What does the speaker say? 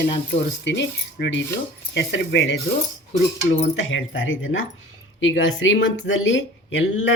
ನಾನು ತೋರಿಸ್ತೀನಿ ನೋಡಿ. ಇದು ಹೆಸರು ಬೇಳೆದು ಹುರುಕ್ಲು ಅಂತ ಹೇಳ್ತಾರೆ ಇದನ್ನು. ಈಗ ಶ್ರೀಮಂತದಲ್ಲಿ ಎಲ್ಲ.